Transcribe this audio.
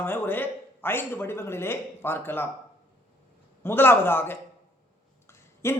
ஒரு 5 வடிவங்களிலே பார்க்கலாம். முதலாவதாக இந்த